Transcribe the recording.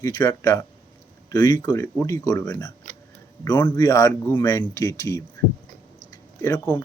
কিছু একটা তৈরি করে ওটি করবে না। Don't be argumentative. এরকম।